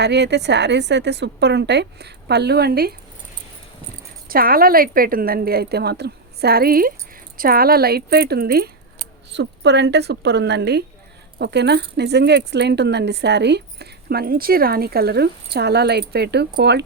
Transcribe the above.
శారీ అయితే, శారీస్ అయితే సూపర్ ఉంటాయి. పళ్ళు అండి, చాలా లైట్ వెయిట్ ఉందండి. అయితే మాత్రం శారీ చాలా లైట్ వెయిట్ ఉంది. సూపర్ అంటే సూపర్ ఉందండి. ఓకేనా? నిజంగా ఎక్సలెంట్ ఉందండి శారీ. మంచి రాణి కలరు, చాలా light weight, quality.